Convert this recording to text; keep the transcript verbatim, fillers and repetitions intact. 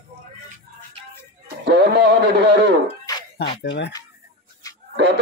జగన్మోహన్ రెడ్డి గారు.